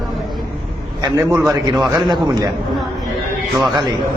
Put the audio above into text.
এমনি মূল বাড়ি কি নোয়াখালী না কুমিল্লা? নোয়াখালী।